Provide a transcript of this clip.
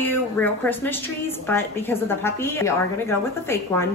Real Christmas trees, but because of the puppy, we are gonna go with a fake one.